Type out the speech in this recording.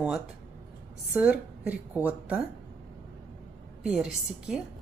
Сыр рикотта, персики.